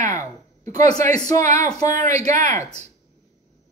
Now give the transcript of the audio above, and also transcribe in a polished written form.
Because I saw how far I got.